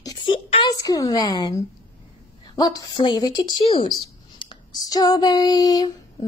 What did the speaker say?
It's the ice cream van. What flavor to choose? Strawberry,